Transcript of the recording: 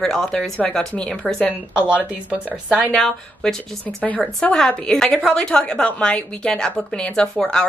Authors who I got to meet in person. A lot of these books are signed now, which just makes my heart so happy. I could probably talk about my weekend at Book Bonanza for hours.